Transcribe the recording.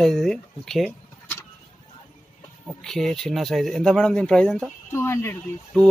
Size ఇది. Okay okay, చిన్న size. ఎంత మేడం దీని ప్రైస్ ఎంత? 200 రూపీస్.